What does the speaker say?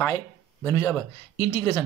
पाई। भनेपछि अब इन्टिग्रेसन।